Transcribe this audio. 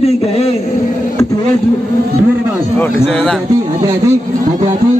Gawe kedua dhuwur, Mas. Oh, Hati-hati, hati-hati, hati-hati.